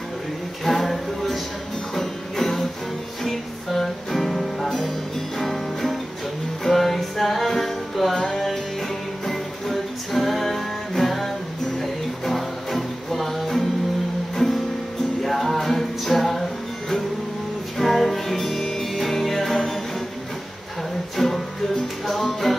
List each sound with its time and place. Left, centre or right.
0.7 s a sound: centre
2.0 s music: centre
17.7 s music: centre
18.4 s music: centre
21.2 s music: centre